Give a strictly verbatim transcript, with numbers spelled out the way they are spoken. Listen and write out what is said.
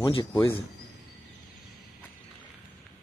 Monte de coisa.